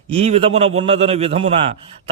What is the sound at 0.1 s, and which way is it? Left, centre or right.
A man's voice, right.